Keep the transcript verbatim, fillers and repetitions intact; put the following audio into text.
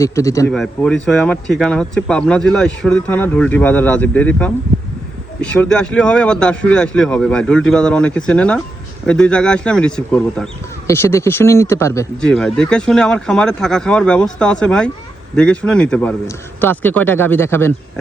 একটু দিতেন। জি ভাই, পরিচয় আমার ঠিকানা হচ্ছে পাবনা জেলা, ঈশ্বরদী থানা, ঢুলটি বাজার, রাজীব ডেয়ারি ফার্ম। ঈশ্বরদী আসলে হবে, আবার দাসুরি আসলে হবে ভাই। ঢুলটি বাজার অনেকে চেনে না, ওই দুই জায়গায় আসলে আমি রিসিভ করবো তাকে। এসে দেখে শুনে নিতে পারবে? জি ভাই, দেখে শুনে আমার খামারে থাকা খাওয়ার ব্যবস্থা আছে ভাই, দেখে শুনে নিতে পারবে। তো আজকে কয়টা গাবি দেখাবেন?